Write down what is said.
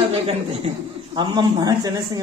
ಬೇಕಂತೆ ಅಮ್ಮಮ್ಮ. ಚೆನ್ನಸಿಂಗ್.